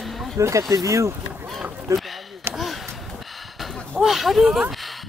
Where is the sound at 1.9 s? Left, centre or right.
Right.